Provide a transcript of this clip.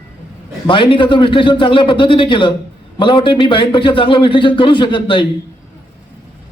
बाईंनी त्याचं विश्लेषण चांगल्या पद्धतीने केलं. मला वाटतं मी बाईंपेक्षा चांगलं विश्लेषण करू शकत नाही.